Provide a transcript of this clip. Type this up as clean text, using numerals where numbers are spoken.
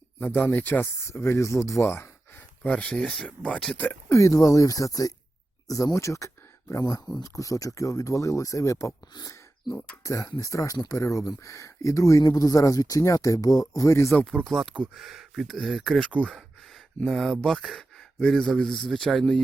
На даний час вилізло два. Перший, ось, бачите, відвалився цей замочок. Прямо кусочок його відвалилося і випав. Ну, це не страшно, переробимо. І другий не буду зараз відчиняти, бо вирізав прокладку під кришку на бак, вирізав із звичайної.